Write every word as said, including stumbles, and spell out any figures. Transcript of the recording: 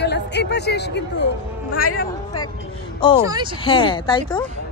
এই পাশে কিন্তু ভাইরাল ফ্যাক্ট। ও হ্যাঁ, তাই তো।